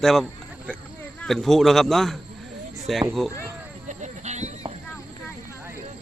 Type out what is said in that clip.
แต่ว่า เป็นพลุเนาะครับเนาะ แสงพลุ